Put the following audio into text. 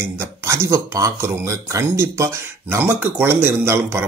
இந்த பதிவை பார்க்குறவங்க கண்டிப்பாக நமக்கு குழந்தை இருந்தாலும் பரவாயில்ல.